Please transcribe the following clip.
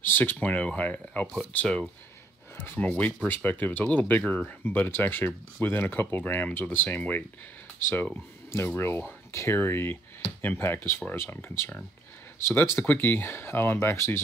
6.0 high output. So from a weight perspective, it's a little bigger, but it's actually within a couple grams of the same weight. So no real carry impact as far as I'm concerned. So that's the Kwiky. I'll unbox these